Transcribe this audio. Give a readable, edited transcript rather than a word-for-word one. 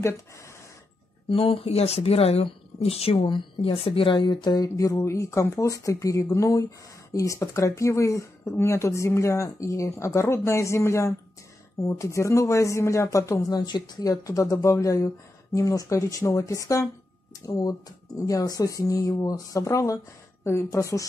Но я собираю из чего? Я собираю это, беру и компост, и перегной, и из-под крапивы у меня тут земля, и огородная земля, вот, и дерновая земля. Потом, значит, я туда добавляю немножко речного песка. Вот, я с осени его собрала, просушила.